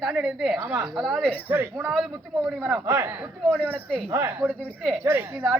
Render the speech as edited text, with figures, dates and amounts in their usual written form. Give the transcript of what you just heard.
அதாவது மூணாவது முத்துமோகினி வனம், முத்துமோகினி வனத்தை கொடுத்து விட்டு இந்த.